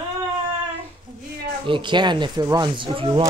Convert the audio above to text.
Yeah. It can if it runs, if you run.